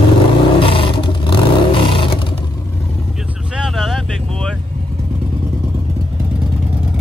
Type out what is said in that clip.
Get some sound out of that big boy.